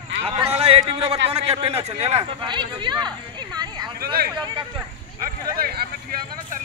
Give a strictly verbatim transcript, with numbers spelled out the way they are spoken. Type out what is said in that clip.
ଆପଣ ହେଲା ଏ ଟିମ୍ର ବର୍ତ୍ତମାନ କ୍ୟାପ୍ଟେନ୍ ଅଛନ୍ତି, ହେଲା।